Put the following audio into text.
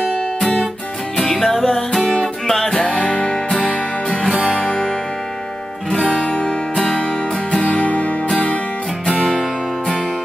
今はまだ。